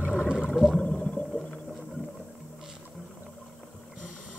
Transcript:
(no speech)